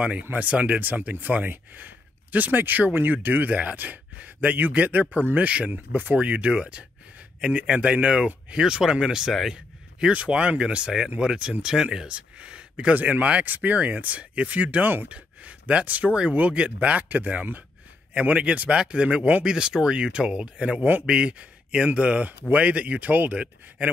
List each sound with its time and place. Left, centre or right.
0.3 s speech: right
12.9 s speech: right